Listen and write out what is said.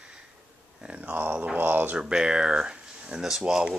And all the walls are bare, and this wall will